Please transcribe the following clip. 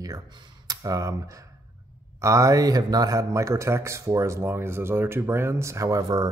Year. I have not had Microtex for as long as those other two brands. However,